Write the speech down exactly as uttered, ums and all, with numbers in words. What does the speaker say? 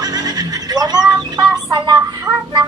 Wala pa sa lahat ng